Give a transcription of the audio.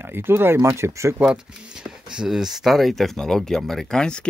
I tutaj macie przykład starej technologii amerykańskiej.